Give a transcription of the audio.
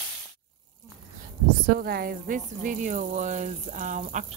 So guys, this video was actually